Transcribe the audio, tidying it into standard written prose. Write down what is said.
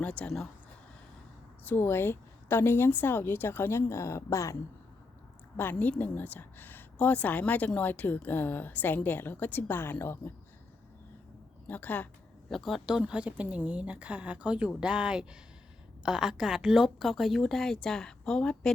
เนาะจ้ะเนาะ สวย ตอนนี้ยังเช้าอยู่จ้ะเขายังบาน บานนิดนึงเนาะจ้ะพอสายมาจักหน่อยถืกแสงแดดแล้วก็จะบานออก นะคะ แล้วก็ต้นเขาจะเป็นอย่างนี้นะคะ เขาอยู่ได้ อากาศลบเขาก็อยู่ได้จ้ะเพราะว่าเป็น